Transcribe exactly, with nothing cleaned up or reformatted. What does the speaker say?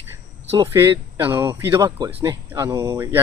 そのフェあのフィードバックをですね、あの、や